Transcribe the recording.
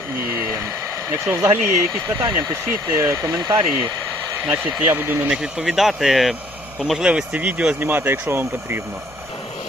І якщо взагалі є якісь питання, пишіть коментарі, значить, я буду на них відповідати, по можливості відео знімати, якщо вам потрібно.